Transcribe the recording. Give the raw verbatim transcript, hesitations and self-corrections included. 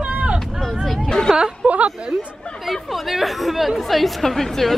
Huh? What happened? They thought they were about to say something to us.